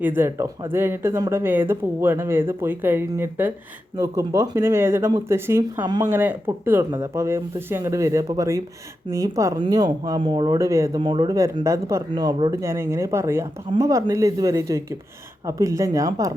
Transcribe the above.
ഇത് കേട്ടോ. അത് കഴിഞ്ഞിട്ട് നമ്മുടെ വേദ പോവുകയാണ്. വേദ പോയി കഴിഞ്ഞിട്ട് നോക്കുമ്പോൾ പിന്നെ വേദയുടെ മുത്തശ്ശിയും അമ്മ അങ്ങനെ പൊട്ട് തൊടുന്നത്. അപ്പോൾ മുത്തശ്ശി അങ്ങോട്ട് വരിക. അപ്പോൾ പറയും, നീ പറഞ്ഞോ ആ മോളോട്, വേദമോളോട് വരണ്ടെന്ന് പറഞ്ഞോ, അവളോട് ഞാൻ എങ്ങനെ പറയുക? അപ്പോൾ അമ്മ പറഞ്ഞില്ല ഇതുവരെ ചോദിക്കും. അപ്പോൾ ഇല്ല, ഞാൻ പറഞ്ഞു.